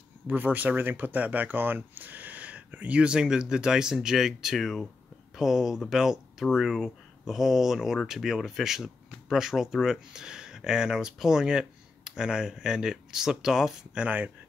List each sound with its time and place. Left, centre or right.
0.3 s speech: right